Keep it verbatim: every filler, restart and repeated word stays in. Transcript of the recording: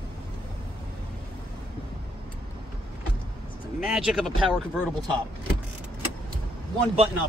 It's the magic of a power convertible top. One button